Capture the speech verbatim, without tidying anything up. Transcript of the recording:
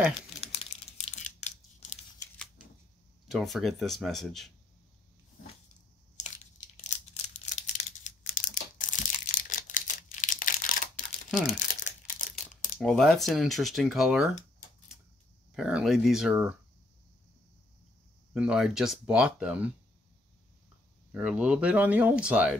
Don't forget this message. Hmm. Well, that's an interesting color. Apparently these are, even though I just bought them, they're a little bit on the old side.